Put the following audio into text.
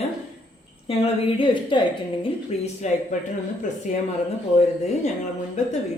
ഞങ്ങളെ വീഡിയോ ഇഷ്ടമായിട്ടുണ്ടെങ്കിൽ please like button ഒന്ന് പ്രസ് ചെയ്യാൻ മറന്നു പോകരുത്. ഞങ്ങളെ മുൻപത്തെ വീഡിയോ.